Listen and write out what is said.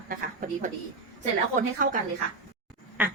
นะคะ พอดีพอดี เสร็จแล้วคนให้เข้ากันเลยค่ะ อ่ะ